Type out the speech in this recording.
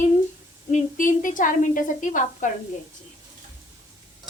3 ते 4 मिनिटासाठी वाफ काढून घ्यायची.